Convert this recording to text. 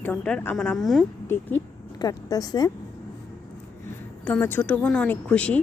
Counter. আমার আম্মু ticket কাটতেছে। তো আমার ছোটো বোন অনেক খুশি।